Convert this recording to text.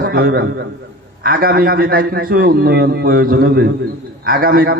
গরিবেন। আগামী যে Naikhongchhari উন্নয়ন প্রয়োজন অইবে, আগামী।